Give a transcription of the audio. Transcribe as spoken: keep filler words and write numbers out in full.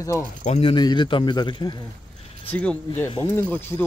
그래서 왕년에 이랬답니다. 이렇게. 네. 지금 이제 먹는 거 주도.